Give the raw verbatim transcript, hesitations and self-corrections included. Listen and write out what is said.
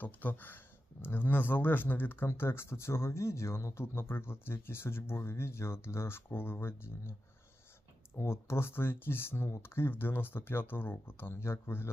Тобто, незалежно від контексту цього відео, ну, тут, наприклад, якісь учбові відео для школи водіння. От, просто якісь, ну, от Київ дев'яносто п'ятого року, там, як виглядає.